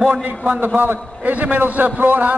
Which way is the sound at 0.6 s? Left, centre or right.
Right.